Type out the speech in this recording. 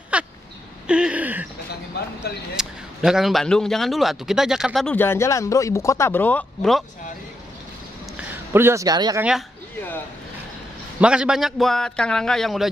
Udah kangen Bandung kali ini ya. Udah kangen Bandung, jangan dulu atuh. Kita Jakarta dulu jalan-jalan, bro, ibu kota, bro. Bro. Bro jual sekali ya, Kang ya? Iya. Makasih banyak buat Kang Rangga yang udah